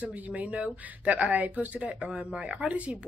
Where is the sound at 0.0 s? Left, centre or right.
Right.